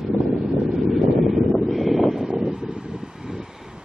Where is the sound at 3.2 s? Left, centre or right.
Centre.